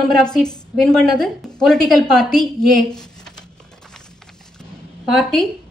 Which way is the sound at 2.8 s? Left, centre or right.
Centre.